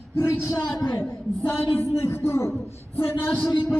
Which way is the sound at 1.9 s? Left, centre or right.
Left.